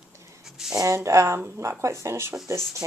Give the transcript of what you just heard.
And I'm not quite finished with this